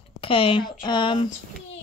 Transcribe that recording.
Okay.